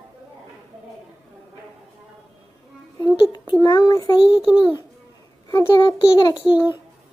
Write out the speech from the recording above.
Aunty दिमाग में सही है कि नहीं है? हर जगह केक रखी हुई है।